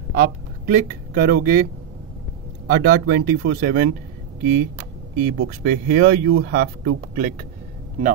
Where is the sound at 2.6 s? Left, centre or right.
Right.